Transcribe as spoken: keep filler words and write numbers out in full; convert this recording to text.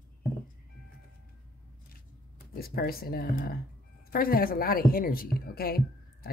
This person, uh, this person has a lot of energy, okay?